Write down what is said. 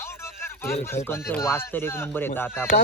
Chicken तर वास तर एक नंबर येतात. आता आपण.